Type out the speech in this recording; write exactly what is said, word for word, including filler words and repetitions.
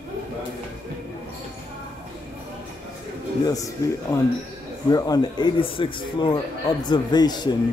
Yes, we on we're on the eighty-sixth floor observation.